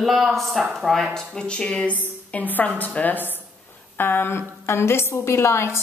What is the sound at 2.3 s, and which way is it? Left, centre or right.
A woman's voice, left.